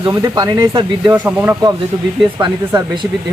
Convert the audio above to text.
জমিতে পানি নেই স্যার, বৃদ্ধি হওয়ার সম্ভাবনা কম, যেহেতু বিপিএস পানিতে স্যার বেশি বৃদ্ধি।